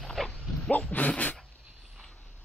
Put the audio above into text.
Whoa!